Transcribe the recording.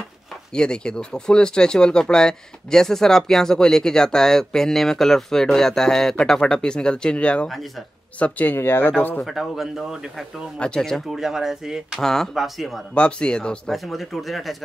ये देखिए दोस्तों, फुल स्ट्रेचेबल कपड़ा है। जैसे सर आपके यहाँ से कोई लेके जाता है, पहनने में कलर फेड हो जाता है, कटा फटा पीस निकल चेंज हो जाएगा। हाँ जी सर, सब चेंज हो जाएगा दोस्तों। फटा हो, गंदा हो, डिफेक्ट हो, अच्छा, टूट जाए हमारा ऐसे ये, हाँ, तो वापसी हमारा, वापसी है दोस्तों। वैसे मोती टूटते अटैच।